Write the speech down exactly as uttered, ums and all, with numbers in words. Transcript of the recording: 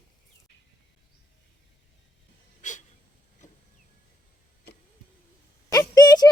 পেয়েছি।